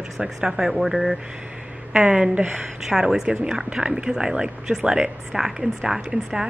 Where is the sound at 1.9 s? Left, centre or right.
Right.